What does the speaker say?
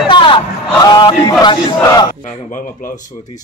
Antifascista! Graag een warm applaus voor Dries.